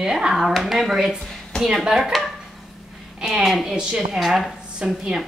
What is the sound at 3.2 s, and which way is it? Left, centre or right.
A woman's voice, centre.